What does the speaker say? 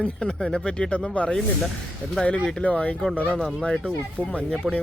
ഞാൻ അതിനെ പറ്റിയിട്ടൊന്നും പറയുന്നില്ല. എന്തായാലും വീട്ടിൽ വാങ്ങിക്കൊണ്ടുവന്നാൽ നന്നായിട്ട് ഉപ്പും മഞ്ഞപ്പൊടിയും.